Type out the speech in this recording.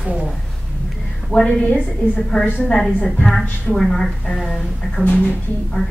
Four. What it is, is a person that is attached to a community.